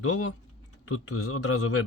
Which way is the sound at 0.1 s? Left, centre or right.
Left.